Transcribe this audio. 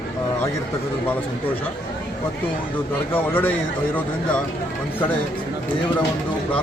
ಆಗಿರ್ತಕ್ಕಂಥದ್ದು ಭಾಳ ಸಂತೋಷ. ಮತ್ತು ಇದು ದರ್ಗಾ ಒಳಗಡೆ ಇರೋದ್ರಿಂದ ಒಂದು ಕಡೆ ದೇವರ ಒಂದು.